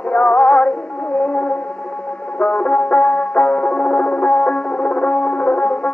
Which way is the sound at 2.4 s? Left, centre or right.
Left.